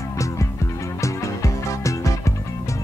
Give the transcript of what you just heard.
(no speech)